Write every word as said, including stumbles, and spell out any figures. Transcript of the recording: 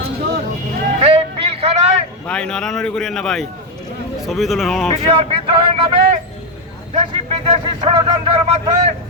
এই পিলখানায় ভাই, নড়ানড়ি করিয়েন না ভাই, ছবি তোলেন। বিডিআর বিদ্রোহের নামে দেশি বিদেশি ষড়যন্ত্রের মাধ্যমে।